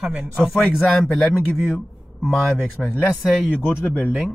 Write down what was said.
So for example, let me give you my explanation. Let's say you go to the building.